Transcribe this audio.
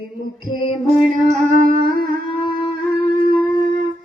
मुखे म्हणा.